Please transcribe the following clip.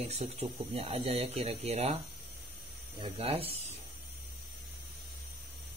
Secukupnya aja ya kira-kira ya guys.